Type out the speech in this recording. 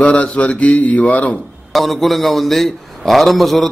తులారాశి వారికి ఈ వారం అనుకూలంగా ఉంది. ఆరంభ.